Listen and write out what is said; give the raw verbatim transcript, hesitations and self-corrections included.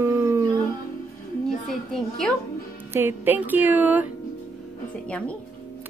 You say thank you? Say thank you. Is it yummy?